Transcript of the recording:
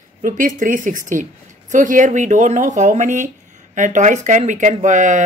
Rupees 360. So here we don't know how many toys we can